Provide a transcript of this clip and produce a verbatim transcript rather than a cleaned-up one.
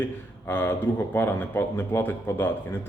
а друга пара не па- не платить податки. Не.